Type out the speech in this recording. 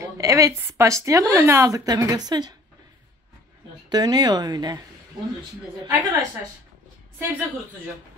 Evet, başlayalım mı, ne aldıklarını göster. Dönüyor öyle. Bunun içinde de Arkadaşlar, sebze kurutucu.